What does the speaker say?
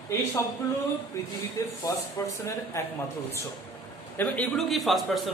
এই সবগুলো পৃথিবীতে ফার্স্ট পার্সনের একমাত্র উৎস এবং এগুলো কি ফার্স্ট পার্সন।